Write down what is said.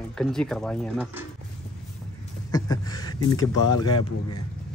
गंजी करवाई है ना, इनके बाल गायब हो गए हैं।